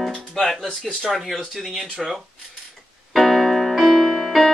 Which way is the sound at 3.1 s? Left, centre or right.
Centre.